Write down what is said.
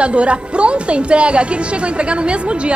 A pronta entrega, aqui eles chegam a entregar no mesmo dia.